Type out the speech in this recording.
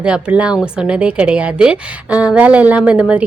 அப்படிலாம் அவங்க சொன்னதே கிடையாது. வேலை இல்லாமல் இந்த மாதிரி.